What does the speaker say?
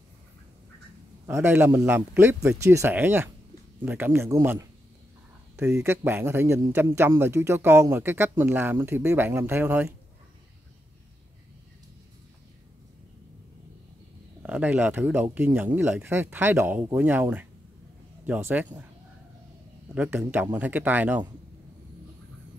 Ở đây là mình làm clip về chia sẻ nha, về cảm nhận của mình. Thì các bạn có thể nhìn chăm chăm vào chú chó con và cái cách mình làm thì mấy bạn làm theo thôi. Ở đây là thử độ kiên nhẫn với lại cái thái độ của nhau này. Dò xét rất cẩn trọng, mình thấy cái tay nó không?